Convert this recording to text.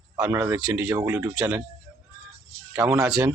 আপনারা দেখছেন ডিজে বকুল YouTube channel. কেমন আছেন?